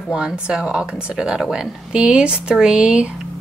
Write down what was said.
One, so I'll consider that a win. These three